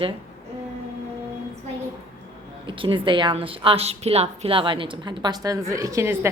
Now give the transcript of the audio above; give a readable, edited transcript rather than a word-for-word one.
Spagetti. İkiniz de yanlış. Aş, pilav, pilav anneciğim. Hadi başlarınızı ikiniz de.